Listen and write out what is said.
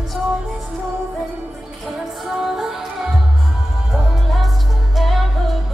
Always moving, we can't slow the hands. Won't last forever.